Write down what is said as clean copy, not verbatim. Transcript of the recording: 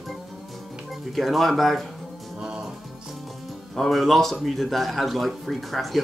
You get an item bag. Oh. I remember last time you did that, it had like 3 crappy